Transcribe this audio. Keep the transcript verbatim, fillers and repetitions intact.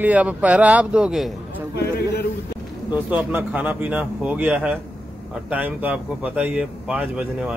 अब पहरा आप दोगे। दोस्तों अपना खाना पीना हो गया है और टाइम तो आपको पता ही है, पाँच बजने वाले।